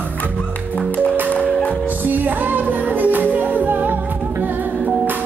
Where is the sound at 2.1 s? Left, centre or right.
Right.